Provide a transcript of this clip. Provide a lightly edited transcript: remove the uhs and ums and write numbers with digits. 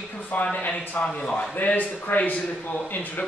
You can find it any time you like. There's the crazy little introduction.